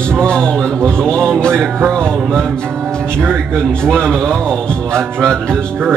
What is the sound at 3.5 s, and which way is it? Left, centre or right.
Music, centre.